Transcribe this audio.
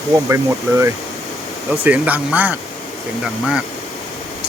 ท่วมไปหมดเลย แล้วเสียงดังมาก เสียงดังมาก